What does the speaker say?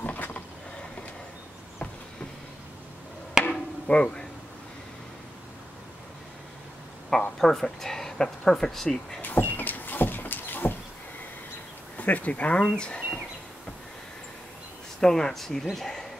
Whoa. Ah, perfect. Got the perfect seat. 50 pounds. Still not seated.